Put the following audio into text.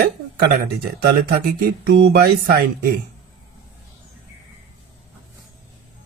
কাটাকাটি যায়, তাহলে থাকে কি 2 by sine A.